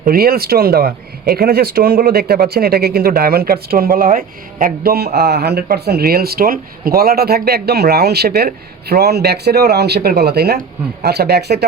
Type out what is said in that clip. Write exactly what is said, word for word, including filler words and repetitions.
Real stone দেওয়া। এখানে যে স্টোনগুলো দেখতে পাচ্ছেন, এটাকে কিন্তু diamond cut stone বলা হয়। একদম hundred percent real stone. গলাটা থাকবে একদম রাউন্ড শেপের, ফ্রন্ট ব্যাক সাইডেও রাউন্ড শেপের গলা, তাই না? আচ্ছা, ব্যাক সাইডটা।